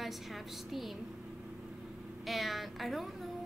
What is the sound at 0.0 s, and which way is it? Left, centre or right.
Speech, centre.